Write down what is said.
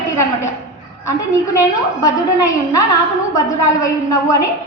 అనమాట. అంటే నీకు నేను బద్ధుడనై ఉన్నా, నాకు నువ్వు బద్ధురాలివై ఉన్నావు అని.